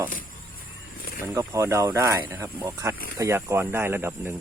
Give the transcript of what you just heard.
มันก็พอเดาได้นะครับบอกคัดพยากรณ์ได้ระดับหนึ่ง